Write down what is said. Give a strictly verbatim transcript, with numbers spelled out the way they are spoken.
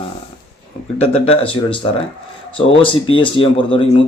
கிட்டத்தட்ட அஷூரன்ஸ் தரேன். ஸோ ஓசி பிஎஸ்டிஎம் பொறுத்த வரைக்கும்.